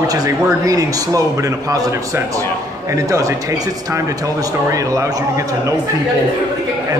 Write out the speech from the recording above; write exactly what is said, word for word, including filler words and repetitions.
Which is a word meaning slow, but in a positive sense. Oh, yeah. And it does. It takes its time to tell the story. It allows you to get to know people. And